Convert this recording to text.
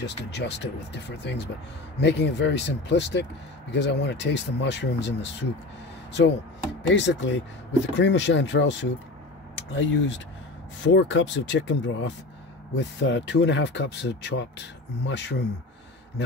Just adjust it with different things, but making it very simplistic because I want to taste the mushrooms in the soup. So basically, with the cream of chanterelle soup, I used 4 cups of chicken broth with 2.5 cups of chopped mushroom.